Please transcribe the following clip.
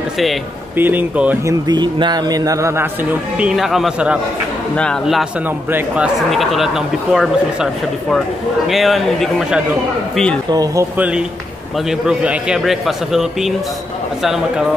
Kasi feeling ko hindi namin naranasan yung pinakamasarap na lasa ng breakfast. Hindi katulad ng before, mas masarap siya before. Ngayon, hindi ko masyado feel. So hopefully, mag-improve yung IKEA breakfast sa Philippines. At sana magkaroon.